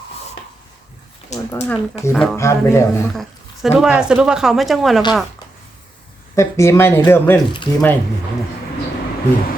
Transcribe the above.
งวดต้องหันกับ ที่มันผ่านไปแล้วนะ ค่ะสรุปว่าเขามาจังหวัดแล้วพ่อ แต่ปีใหม่นี่เริ่มเล่นปีใหม่นี่นี่